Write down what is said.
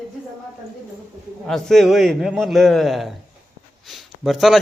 जिजामाताने दिलं होतं ते. असं होय, मी म्हणलं. बरं चला.